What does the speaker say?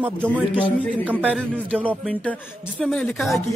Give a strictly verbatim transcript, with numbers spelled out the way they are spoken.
Of Jammu and Kashmir in Comparison with Development, जिसमें मैंने लिखा है कि।